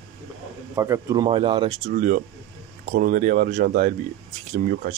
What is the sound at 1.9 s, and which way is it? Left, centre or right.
Speech, right.